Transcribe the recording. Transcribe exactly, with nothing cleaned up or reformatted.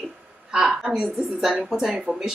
Ha! That means this is an important information.